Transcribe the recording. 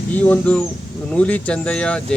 ಈ ಒಂದು ನೂಲಿ ಚಂದಯ್ಯ.